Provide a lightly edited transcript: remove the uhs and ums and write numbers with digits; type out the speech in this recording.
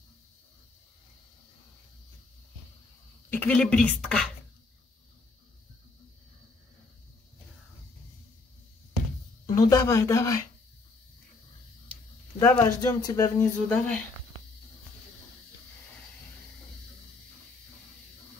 Эквилибристка. Ну давай, давай. Давай, ждем тебя внизу, давай.